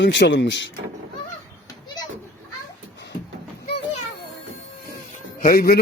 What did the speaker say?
Çalınmış. Hey benim.